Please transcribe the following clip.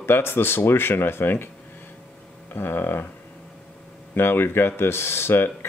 That's the solution, I think. Now we've got this set.